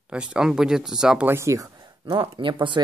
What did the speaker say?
То есть он будет за плохих. Но не по своей.